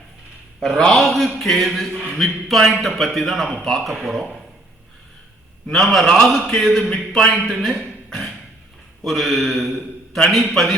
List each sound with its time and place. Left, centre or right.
0.6 s a man's voice: centre
5.6 s a man's voice: centre
6.9 s a man's voice: centre